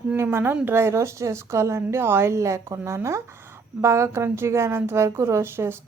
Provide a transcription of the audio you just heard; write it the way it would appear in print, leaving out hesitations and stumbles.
మనం dry roast చేసుకోవాలండి, oil లేకుండా. బాగా క్రంచీగా అయినంత వరకు రోస్ట్.